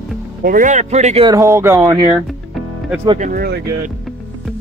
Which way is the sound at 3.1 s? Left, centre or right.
Right.